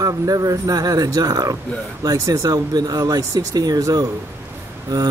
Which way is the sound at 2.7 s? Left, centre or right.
Right.